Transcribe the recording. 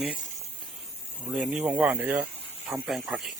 นี้ บริเวณนี้ว่างๆเดี๋ยวจะทำแปลงผักอีก